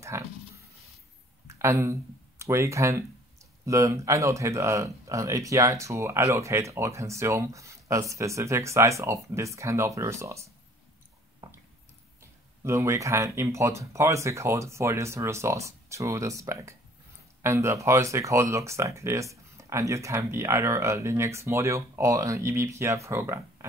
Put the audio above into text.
Time. And we can then annotate an API to allocate or consume a specific size of this kind of resource. Then we can import policy code for this resource to the spec. And the policy code looks like this, and it can be either a Linux module or an eBPF program.